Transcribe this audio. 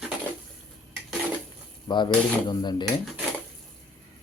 బాగా వేడి మీద ఉందండి.